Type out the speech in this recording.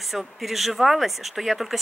Все переживалось, что я только